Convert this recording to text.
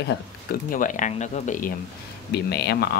Cứng như vậy ăn nó có bị mẻ mỏ.